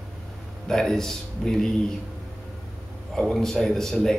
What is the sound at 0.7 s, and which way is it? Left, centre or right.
Speech, centre.